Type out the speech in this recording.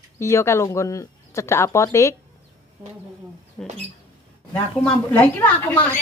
Iya, kalau nggon cedhak apotek. Lah aku mampu. Lah iki lah aku.